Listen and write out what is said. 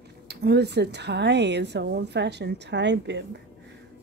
Oh, it's a tie. It's an old-fashioned tie bib.